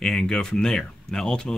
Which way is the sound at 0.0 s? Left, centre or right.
Centre.